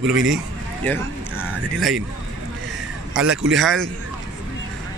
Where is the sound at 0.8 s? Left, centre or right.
Centre.